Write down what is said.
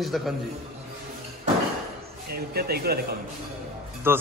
した感じ。売ってやったらいくらで買うの？どう。